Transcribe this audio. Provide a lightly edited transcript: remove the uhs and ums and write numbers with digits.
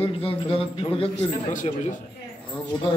Bir tane bir paket vereyim. Nasıl yapacağız? Ha, o da.